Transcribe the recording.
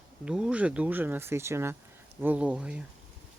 Дуже-дуже насичена вологою.